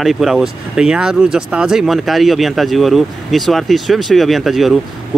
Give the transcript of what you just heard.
चाँडै पुरा होस् र यहाँहरू जस्ता अझै मनकारी अभियन्ताज्यूहरू, निस्वार्थी स्वयंसेवी अभियन्ताज्यूहरूको।